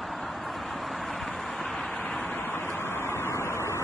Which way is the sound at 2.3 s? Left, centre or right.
Left.